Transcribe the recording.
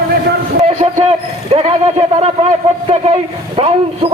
এসেছে, দেখা গেছে তারা প্রায় প্রত্যেকেই ব্রাউন।